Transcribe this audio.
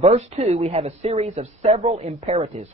Verse 2, we have a series of several imperatives.